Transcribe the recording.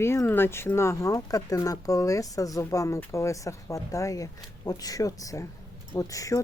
Він починає гавкати на колеса, зубами колеса хватає. От що це? От що?